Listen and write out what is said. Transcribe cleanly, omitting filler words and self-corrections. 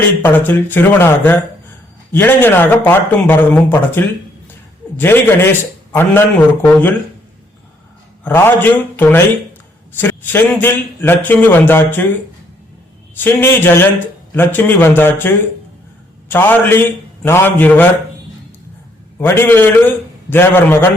படத்தில் சிறுவனாக, இளைஞனாக பாட்டும் பரதமும் படத்தில் ஜெய் கணேஷ் அண்ணன் ஒரு கோயில், ராஜீவ் துணை, செந்தில் லட்சுமி வந்தாச்சு, சின்னி ஜெயந்த் லட்சுமி வந்தாச்சு, சார்லி நாம் இருவர், வடிவேலு தேவர் மகன்.